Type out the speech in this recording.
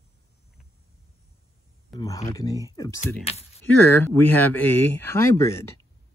Mahogany obsidian. Here we have a hybrid.